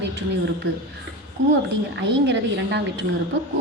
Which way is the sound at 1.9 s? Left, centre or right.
Right.